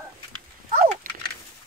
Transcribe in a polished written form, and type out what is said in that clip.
Oh.